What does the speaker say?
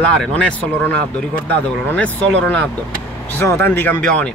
Non è solo Ronaldo, ricordatevelo, non è solo Ronaldo, ci sono tanti campioni.